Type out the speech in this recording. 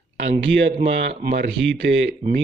Anggiat ma marhite.